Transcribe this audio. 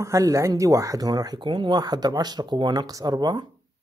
هلا عندي واحد هون راح يكون 1 ضرب 10 قوة ناقص 4.